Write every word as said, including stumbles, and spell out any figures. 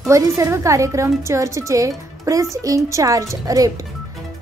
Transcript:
वरील सर्व कार्यक्रम चर्चचे priest in charge Revd.